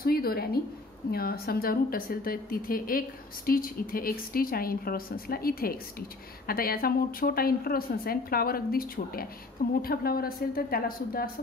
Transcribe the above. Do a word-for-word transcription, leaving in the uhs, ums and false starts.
सुई दोऱ्यानी समजा रूट असेल तर तिथे एक स्टिच, इथे एक स्टिच आणि इन्फ्लोरसन्सला इथे एक स्टिच. आता याचा मोठ छोटा इन्फ्लोरसन्स आहे आणि फ्लावर अगदीच छोटे आहे, तर मोठा फ्लावर असेल तर त्यालासुद्धा असं.